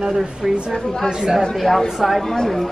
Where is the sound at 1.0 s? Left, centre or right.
Right.